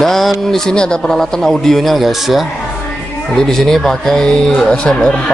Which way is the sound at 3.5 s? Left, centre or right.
Centre.